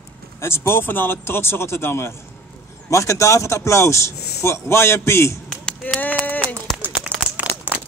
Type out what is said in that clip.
Het is bovenal een trotse Rotterdammer. Mag ik een daverend applaus voor YMP? Yay.